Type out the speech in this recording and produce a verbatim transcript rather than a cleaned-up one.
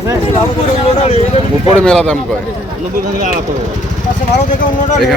উপরে মেলা দাম কয়। এখানে।